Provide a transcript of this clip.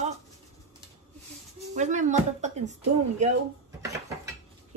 Where's my motherfucking spoon, yo?